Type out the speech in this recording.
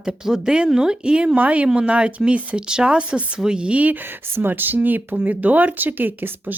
Плоди, ну і маємо навіть місяць часу свої смачні помідорчики, які споживаємо.